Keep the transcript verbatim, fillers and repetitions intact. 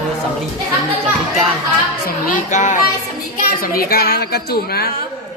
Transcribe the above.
สำลีสำลีก้านครับ สำลีก้าน ได้สำลีก้าน สำลีก้านนะแล้วก็จุ่มนะ